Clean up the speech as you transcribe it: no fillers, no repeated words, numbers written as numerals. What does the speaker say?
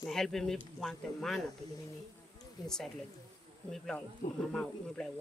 Na helpim mi wantaim man na pikinini insait lo mipla ol mama, mipla i